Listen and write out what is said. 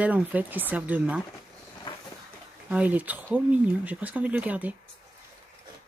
Ailes en fait qui servent de main. Ah, il est trop mignon. J'ai presque envie de le garder.